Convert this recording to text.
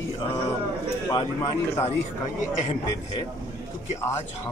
पार्लिमानी तारीख़ का ये अहम दिन है क्योंकि आज हम।